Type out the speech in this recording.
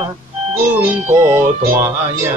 阮孤单影。